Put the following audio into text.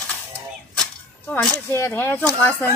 种完这些，等下要种花生。